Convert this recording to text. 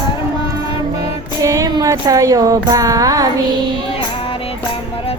કેમ થયો ભાવી? હારે ઝામર.